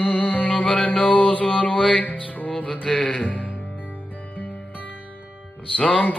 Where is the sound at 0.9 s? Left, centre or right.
Left.